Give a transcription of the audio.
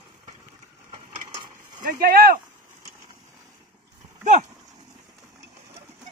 Gaya. Dah.